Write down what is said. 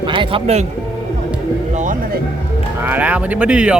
มาให้ท็อปหนึ่ง ร้อนนะเด็ก มาแล้วมันจะมาเดียว